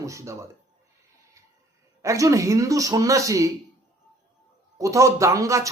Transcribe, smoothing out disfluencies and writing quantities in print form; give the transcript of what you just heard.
মুর্শিদাবাদে। একজন হিন্দু সন্ন্যাসী কোথাও দাঙ্গা।